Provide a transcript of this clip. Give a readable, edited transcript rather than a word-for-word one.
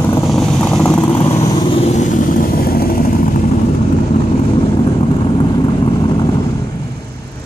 (no speech)